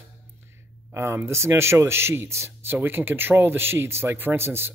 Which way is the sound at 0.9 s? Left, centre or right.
Right.